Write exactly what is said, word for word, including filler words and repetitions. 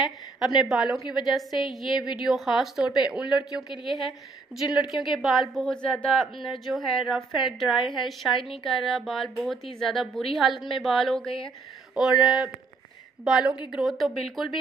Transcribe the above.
अपने बालों की वजह से। ये वीडियो ख़ास तौर पे उन लड़कियों के लिए है जिन लड़कियों के बाल बहुत ज़्यादा जो है रफ़ है, ड्राई है, शाइन नहीं कर रहा, बाल बहुत ही ज़्यादा बुरी हालत में बाल हो गए हैं और बालों की ग्रोथ तो बिल्कुल भी।